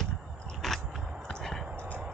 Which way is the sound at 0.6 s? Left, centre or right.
Centre.